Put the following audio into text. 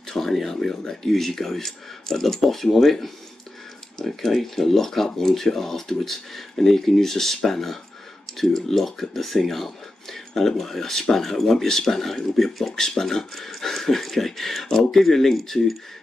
Tighten it up, you know, that usually goes at the bottom of it, okay, to lock up onto it afterwards, and then you can use a spanner to lock the thing up. And well, a spanner, it won't be a spanner, it will be a box spanner. Okay, I'll give you a link to